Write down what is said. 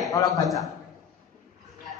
Tolong baca.